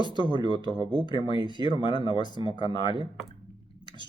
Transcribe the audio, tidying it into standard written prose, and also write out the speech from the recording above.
6 лютого був прямий ефір у мене на 8 каналі.